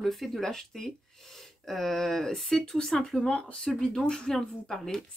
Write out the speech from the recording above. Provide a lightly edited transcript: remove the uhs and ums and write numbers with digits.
Le fait de l'acheter, c'est tout simplement celui dont je viens de vous parler.